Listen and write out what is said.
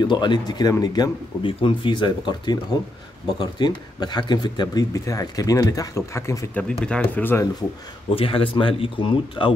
اضاءه LED كده من الجنب، وبيكون في زي بكرتين اهو، بكرتين بتحكم في التبريد بتاع الكابينه اللي تحت، وبتحكم في التبريد بتاع الفريزر اللي فوق. وفي حاجة اسمها ال eco mode أو.